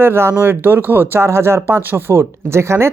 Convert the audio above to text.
রানওয়ের দৈর্ঘ্য ৪,৫০০ ফুট, যেখানে